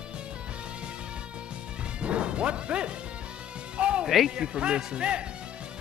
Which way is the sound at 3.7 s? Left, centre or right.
Right.